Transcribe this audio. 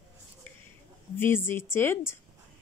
Visited.